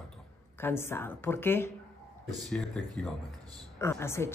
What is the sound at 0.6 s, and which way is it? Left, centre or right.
A man's voice, centre.